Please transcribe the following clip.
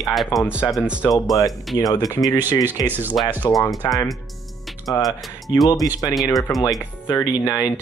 iPhone 7 still, but you know, the Commuter Series cases last a long time. You will be spending anywhere from like $39